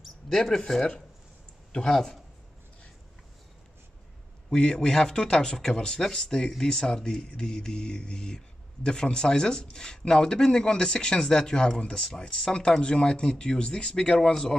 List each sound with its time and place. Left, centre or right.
0.3 s speech: centre
4.5 s speech: centre